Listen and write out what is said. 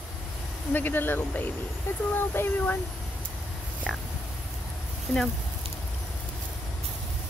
Look at the little baby. It's a little baby one. Yeah. You know.